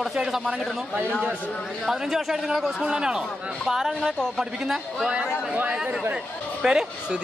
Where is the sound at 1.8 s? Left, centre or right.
Centre.